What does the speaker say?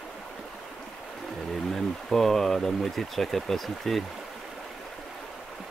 Elle est même pas à la moitié de sa capacité.